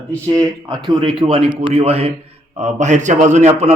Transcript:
अतिशय आखीव रेखीव आणि कोरीव आहे. बाहेरच्या बाजूने आपण.